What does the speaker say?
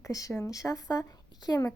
Kaşığı nişasta, 2 yemek